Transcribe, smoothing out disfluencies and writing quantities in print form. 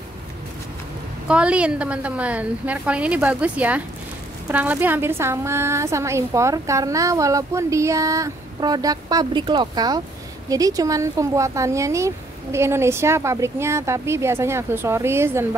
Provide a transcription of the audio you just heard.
Kolin teman-teman, merek Kolin ini bagus ya. Kurang lebih hampir sama sama impor, karena walaupun dia produk pabrik lokal, jadi cuman pembuatannya nih di Indonesia pabriknya, tapi biasanya aksesoris dan